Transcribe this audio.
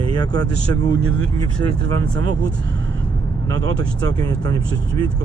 I akurat jeszcze był nieprzerejestrowany samochód. No to się całkiem tam nie przyczepili, tylko